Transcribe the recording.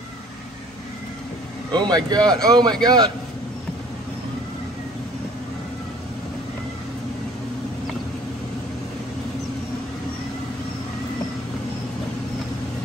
Oh my God, oh my God.